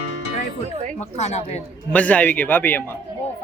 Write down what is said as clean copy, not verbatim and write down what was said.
Dry fruit makhana ભેળ. મજા આવી ગઈ ભાભી એમાં. બહુ.